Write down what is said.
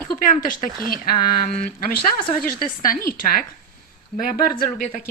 I kupiłam też taki, myślałam, słuchajcie, że to jest staniczek, bo ja bardzo lubię takie.